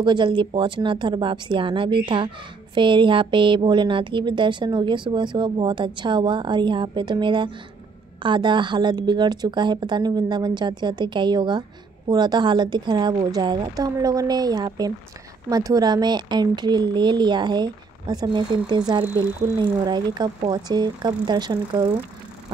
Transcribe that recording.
को जल्दी पहुंचना था और वापसी आना भी था। फिर यहाँ पे भोलेनाथ की भी दर्शन हो गया सुबह सुबह, बहुत अच्छा हुआ। और यहाँ पे तो मेरा आधा हालत बिगड़ चुका है, पता नहीं वृंदावन जाते जाते क्या ही होगा, पूरा तो हालत ही ख़राब हो जाएगा। तो हम लोगों ने यहाँ पे मथुरा में एंट्री ले लिया है। बस हमें इंतज़ार बिल्कुल नहीं हो रहा है कि कब पहुँचे, कब दर्शन करूँ।